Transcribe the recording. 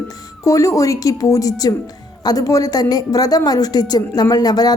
കൊലു ഒരുക്കി പൂജിച്ചും അതുപോലെ തന്നെ വ്രതമനുഷ്ഠിച്ചും നമ്മൾ നവരാത്രി.